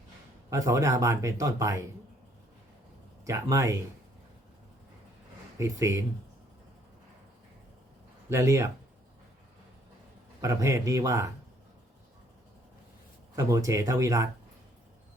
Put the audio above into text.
พระโสดาบันเป็นต้นไป จะไม่ ผิดศีล และเรียก ประเภทนี้ว่า สมุเฉทวิรัติ